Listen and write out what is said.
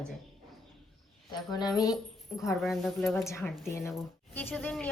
তো এখন আমি ঘর বারান্দাগুলো এবার ঝাঁট দিয়ে নেব। কিছুদিন।